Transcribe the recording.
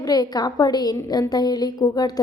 ಕಾಪಾಡಿ ಅಂತ ಹೇಳಿ ಕೂಗಾಡ್ತಾರೆ.